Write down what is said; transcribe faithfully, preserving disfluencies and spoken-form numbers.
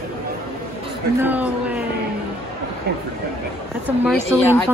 No way. That's a Marceline.